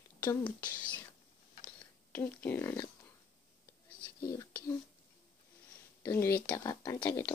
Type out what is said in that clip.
좀 묻혀주세요. 좀 진하고 이렇게 눈 위에다가 반짝이도.